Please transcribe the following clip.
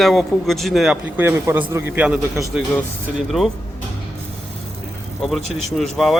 Minęło pół godziny, aplikujemy po raz drugi pianę do każdego z cylindrów. Obróciliśmy już wałek.